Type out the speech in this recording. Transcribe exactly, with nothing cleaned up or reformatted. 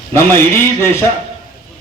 ನಮ್ಮ ಇಡೀ ದೇಶ.